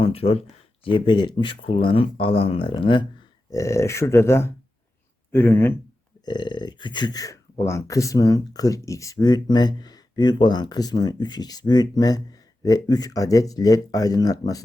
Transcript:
Kontrol diye belirtmiş kullanım alanlarını. Şurada da ürünün küçük olan kısmının 40x büyütme, büyük olan kısmının 3x büyütme ve 3 adet LED aydınlatması.